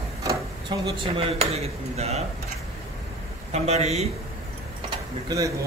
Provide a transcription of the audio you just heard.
청구침을 꺼내겠습니다. 반발이 꺼내고.